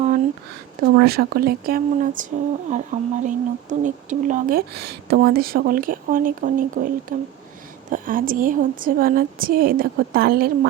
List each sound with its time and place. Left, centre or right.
0.8 s speech: right